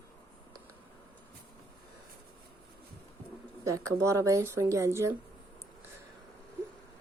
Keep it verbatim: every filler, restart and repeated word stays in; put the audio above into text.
Bir dakika, bu arabaya en son geleceğim.